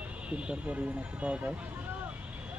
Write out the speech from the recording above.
3টার পরেই ওনাকে পাওয়া যায়।